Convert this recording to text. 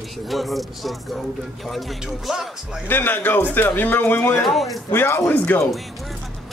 It's a 100% golden 2 blocks. Like, didn't I go, Steph? You remember we went? We always go.